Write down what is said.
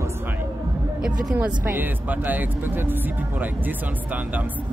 Was fine. Everything was fine. Yes, but I expected to see people like Jason Statham.